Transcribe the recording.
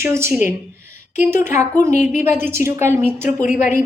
ছিলেন, কিন্তু ঠাকুর নির্বিবাদে চিরকাল মিত্র পরিবারেই।